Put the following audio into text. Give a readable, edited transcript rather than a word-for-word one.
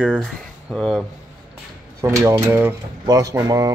Here, some of y'all know, lost my mom.